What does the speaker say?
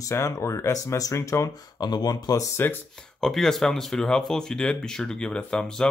Sound or your SMS ringtone on the OnePlus 6. Hope you guys found this video helpful. If you did, be sure to give it a thumbs up.